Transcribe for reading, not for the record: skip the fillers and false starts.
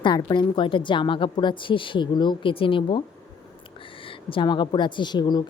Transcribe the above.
তারপরে আমি কয়টা জামা কাপড় আছে সেগুলোও কেচে নেব। জামা কাপড় আছে সেগুলো।